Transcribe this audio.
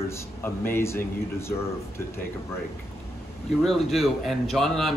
Amazing. You deserve to take a break. You really do. And John and I